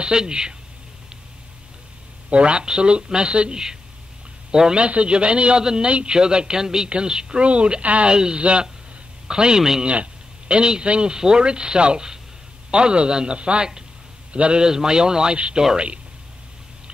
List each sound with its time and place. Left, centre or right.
0.0 s speech: right
2.2 s speech: right
5.9 s speech: right
8.1 s speech: right